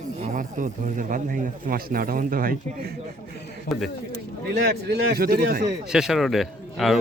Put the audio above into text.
আমার তো ধৈর্যের বাদ নাই যাচ্ছে, মাস না ওটা তো ভাই। রিল্যাক্স রিল্যাক্স, দেরি আছে। শেষ রোডে আর।